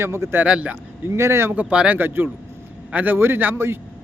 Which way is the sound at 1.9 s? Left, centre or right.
Right.